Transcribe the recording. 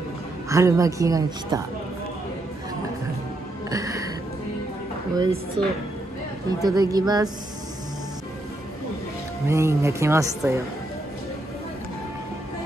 春巻きが来た。美味しそう。いただきます。メインが来ましたよ。